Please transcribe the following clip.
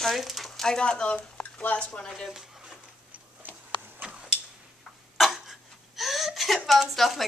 Ready? I got the last one I did. It bounced off my